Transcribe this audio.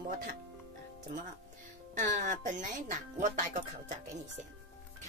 摸它，怎麼？本來嗱，我戴個口罩給你先。